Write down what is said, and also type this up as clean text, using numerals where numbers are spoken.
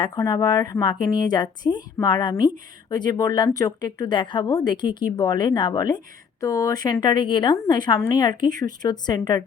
এখন আবার মাকে নিয়ে যাচ্ছি, মার আমি। ওই যে বললাম চোখটা একটু দেখাবো, দেখি কি বলে না বলে। তো সেন্টারে গেলাম, এই সামনেই আর কি সুশ্রুত সেন্টার।